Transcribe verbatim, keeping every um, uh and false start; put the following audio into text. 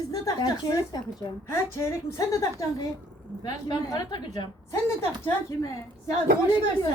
Ne takacaksın? Ben çeyrek takacağım. Ha, çeyrek mi? Sen de takacaksın kız. Ben, ben para takacağım. Sen ne takacaksın? Kime? Ya boş ver sen.